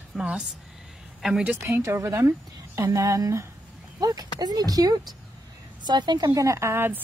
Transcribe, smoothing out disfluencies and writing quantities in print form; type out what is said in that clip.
moss, and we just paint over them. And then, look, isn't he cute? So I think I'm gonna add